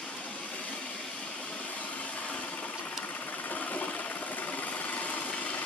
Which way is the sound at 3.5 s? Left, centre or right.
Left.